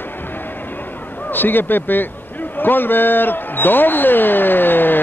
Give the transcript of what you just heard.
Sigue Pepe. Colbert, doble.